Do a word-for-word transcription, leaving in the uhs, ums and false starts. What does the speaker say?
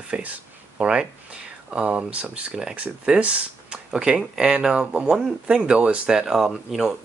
Interface. All right, um, so I'm just gonna exit this. Okay, and uh, one thing though is that um, you know.